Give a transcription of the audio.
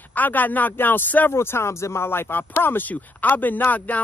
I got knocked down several times in my life. I promise you, I've been knocked down.